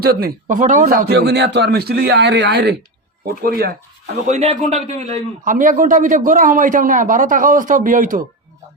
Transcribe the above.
বুঝছত নি? ও, ফটাফট যাও তুমি। জাতীয় কিনিয়া তো আর মিষ্টি লইয়া আয় রে, আয় রে। ফট করি আয়। আমি কই না 1 ঘন্টা ভিতরে মিলাইমু। আমি 1 ঘন্টার ভিতরে ঘরো হামাইতাম না, বারো থাকা অবস্থা বিয়া অইতো।